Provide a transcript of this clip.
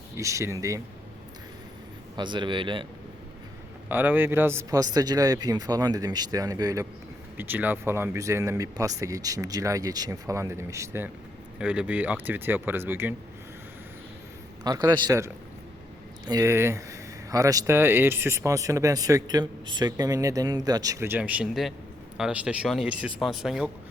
İş yerindeyim. Hazır böyle. Arabayı biraz pasta cila yapayım falan dedim işte. Hani böyle bir cila falan, üzerinden bir pasta geçeyim, cila geçeyim falan dedim işte. Öyle bir aktivite yaparız bugün. Arkadaşlar, araçta air süspansiyonu ben söktüm. Sökmemin nedenini de açıklayacağım şimdi. Araçta şu an air süspansiyon yok.